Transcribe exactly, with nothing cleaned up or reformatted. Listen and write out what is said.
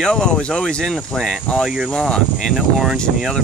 Yellow is always in the plant all year long, and the orange and the other.